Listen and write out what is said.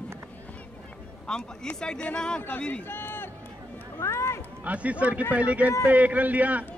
हम इस साइड देना है कभी भी। आशीष सर की पहली गेंद पे एक रन लिया।